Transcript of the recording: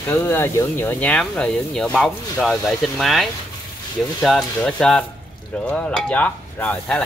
Cứ dưỡng nhựa nhám rồi dưỡng nhựa bóng rồi vệ sinh máy, dưỡng sên, rửa sên, rửa lọc gió, rồi thế là.